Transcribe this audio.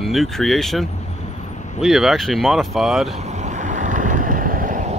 New creation. We have actually modified.